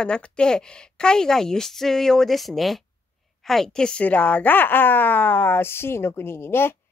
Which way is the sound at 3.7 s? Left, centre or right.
Left.